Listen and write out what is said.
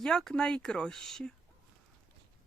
Як найкраще.